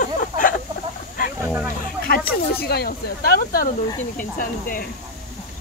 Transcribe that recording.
같이 놀 시간이 없어요. 따로따로 놀기는 괜찮은데.